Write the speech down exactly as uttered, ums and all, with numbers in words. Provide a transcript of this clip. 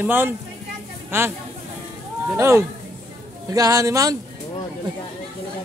Honeymoon? Ha? Oh. Nag-honeymoon? Oo,.